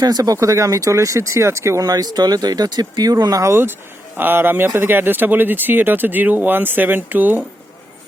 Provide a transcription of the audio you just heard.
ফ্রেন্ডসের পক্ষ থেকে আমি চলে এসেছি আজকে ওনার স্টলে। তো এটা হচ্ছে পিওর ওনা হাউস। আর আমি আপনাদেরকে অ্যাড্রেসটা বলে দিচ্ছি, এটা হচ্ছে 0172।